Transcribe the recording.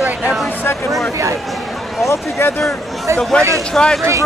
Every second worth it. All together, the weather tried to